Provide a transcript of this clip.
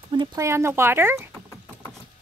Want to play on the water?